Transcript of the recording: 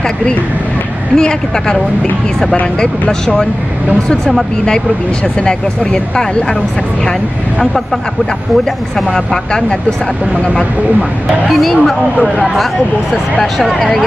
Kagri. Niya kita karon dinhi sa Barangay Poblasyon, lungsod sa Mabinay, probinsya sa Negros Oriental aron saksihan ang pagpang-apod-apod sa mga baka ngadto sa atong mga mag-uuma. Kining maong programa ubos sa Special Area.